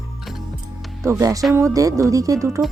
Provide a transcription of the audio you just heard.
তো গ্যাসের মধ্যে দুদিকে দুটো